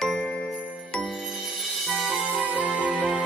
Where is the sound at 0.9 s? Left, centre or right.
Centre.